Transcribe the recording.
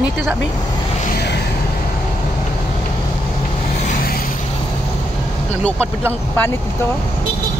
Nito sabi. Naglupad pud lang panit dito.